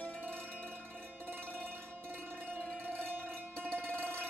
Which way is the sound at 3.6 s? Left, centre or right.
Right.